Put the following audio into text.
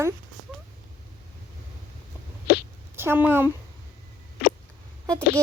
Tamam. Hadi.